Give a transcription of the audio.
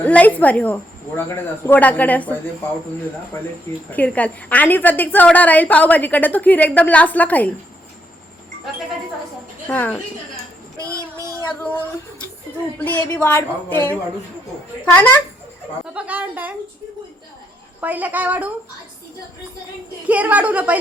लईच भारी हो. गोडाकडे जातो. गोडाकडे असतो. पहिले पाव ठेवून दिला, पहिले खीर खाय. खीर खाल आणि प्रत्येक चवडा राहील पावभाजीकडे, तो खीर एकदम लास्टला खाईल. हा, मी अजून झोपली आहे, मी वाट बघते. पावभाजी वाढूच नको. हा ना पप्पा, काय म्हणताय? पहिले काय वाढू? खीर वाढू ना पहिले.